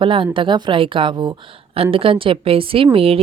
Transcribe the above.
అంతగా ఫ్రై కావు. అందుకని చెప్పేసి.